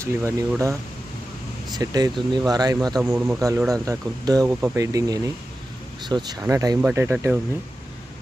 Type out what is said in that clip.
ఇవన్నీ కూడా సెట్ అవుతుంది. వారాహిమాత మూడు ముఖాలు కూడా అంత కొద్దిగా గొప్ప పెయింటింగ్ అయినాయి. సో చాలా టైం పట్టేటట్టే ఉంది.